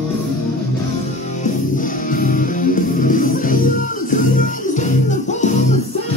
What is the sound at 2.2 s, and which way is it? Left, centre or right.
Music, left.